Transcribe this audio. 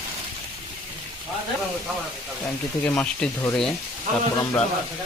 ট্যাঙ্কি থেকে মাছটি ধরে তারপর আমরা।